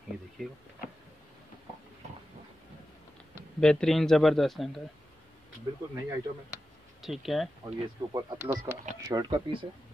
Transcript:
ये देखिएगा, बेहतरीन ज़बरदस्त अंकल, बिल्कुल नई आइटम है। ठीक है। और ये इसके ऊपर अतलस का शर्ट का पीस है।